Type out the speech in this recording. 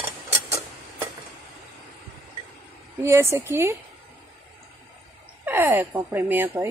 E esse aqui é complemento aí.